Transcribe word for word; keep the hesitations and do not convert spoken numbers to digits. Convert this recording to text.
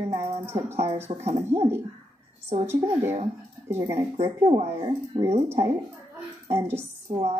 Your nylon tip pliers will come in handy. So what you're gonna do is you're gonna grip your wire really tight and just slide.